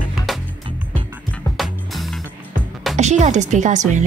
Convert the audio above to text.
အရှေ့က display ကဆိုရင်။